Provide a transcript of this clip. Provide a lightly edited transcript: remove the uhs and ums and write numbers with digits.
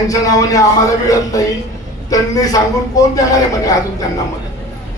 त्यांच्या नावाने आम्हाला मिळत नाही, त्यांनी सांगून कोण देणार आहे म्हणे अजून त्यांना मग.